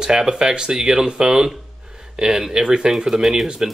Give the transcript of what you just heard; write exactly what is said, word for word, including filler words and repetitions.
Tab effects that you get on the phone, and everything for the menu has been